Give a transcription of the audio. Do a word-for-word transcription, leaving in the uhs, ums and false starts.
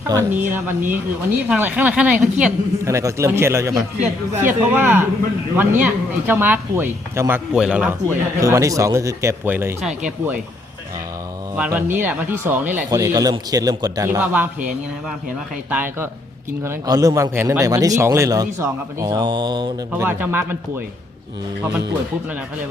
ถ้าวันนี้นะวันนี้คือวันนี้ทางไหนข้างในข้างในเขาเครียด ข้างในก็เริ่มเครียดแล้วใช่ปะ เครียดเครียดเพราะว่าวันเนี้ยไอ้เจ้ามาร์คป่วย เจ้ามาร์กป่วยแล้วเหรอ มาร์คป่วย คือวันที่สองก็คือแกป่วยเลย ใช่แกป่วย อ๋อ วันวันนี้แหละวันที่สองนี่แหละ คนเอกก็เริ่มเครียดเริ่มกดดันแล้ว ที่ว่าวางแผนไงนะวางแผนว่าใครตายก็กินคนนั้นก่อน อ๋อเริ่มวางแผนตั้งแต่วันที่สองเลยเหรอ วันที่สองครับวัน อ๋อ ที่สองเพราะว่าเจ้ามาร์คมันป่วย อืม พอมันป่วยปุ๊บแล้วนะก็เลย